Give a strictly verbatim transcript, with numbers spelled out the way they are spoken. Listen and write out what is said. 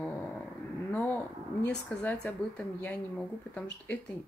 Но не сказать об этом я не могу, потому что это